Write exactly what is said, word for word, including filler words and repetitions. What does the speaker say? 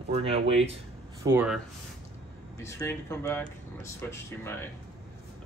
We're gonna wait for the screen to come back. I'm gonna switch to my